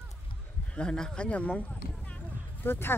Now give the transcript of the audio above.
Los no qhov nyuag Hmoob tuaj thawj.